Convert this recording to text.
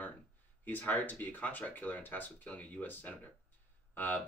Martin. He is hired to be a contract killer and tasked with killing a U.S. senator.